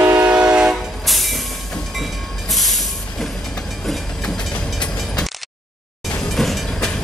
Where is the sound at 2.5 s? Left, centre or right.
Centre.